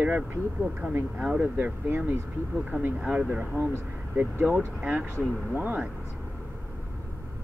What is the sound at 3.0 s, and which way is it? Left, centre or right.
A man's voice, centre.